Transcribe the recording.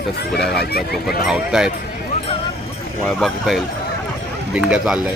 तर सुगड्या घालतात, लोक धावतायत, तुम्हाला बघता येईल. दिंड्या चालल्या.